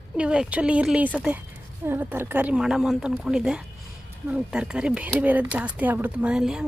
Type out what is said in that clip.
ಇವು ಆ್ಯಕ್ಚುಲಿ ಇರಲಿ, ಈ ಸತಿ ಏನಾದ್ರು ತರಕಾರಿ ಮಾಡಮ್ಮ ಅಂತ ಅಂದ್ಕೊಂಡಿದ್ದೆ. ನನಗೆ ತರಕಾರಿ ಬೇರೆ ಬೇರೆ ಜಾಸ್ತಿ ಆಗ್ಬಿಡ್ತು ಮನೇಲಿ.